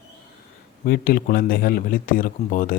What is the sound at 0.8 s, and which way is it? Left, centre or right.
Speech, left.